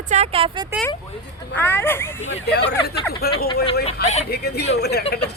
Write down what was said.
চা ক্যাফেতে। আর ওই হাতি ঢেকে দিল।